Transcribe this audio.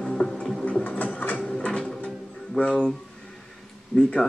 Well, Mika.